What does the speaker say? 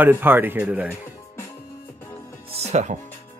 Party here today. So,